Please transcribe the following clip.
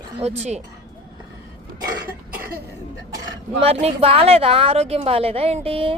వచ్చి. మరి నీకు బాగాలేదా? ఆరోగ్యం బాగాలేదా ఏంటి?